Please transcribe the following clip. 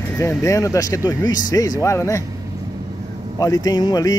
Vendendo, acho que é 2006, o Ala, né? Olha, ali tem um ali.